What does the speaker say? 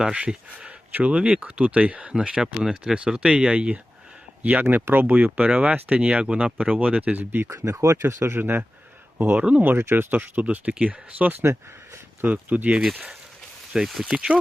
Старший чоловік. Тут й нащеплених три сорти. Я її як не пробую перевести, ніяк вона переводитись в бік не хоче, все жене вгору. Ну, може, через те, що тут ось такі сосни, то тут є від цей потічок.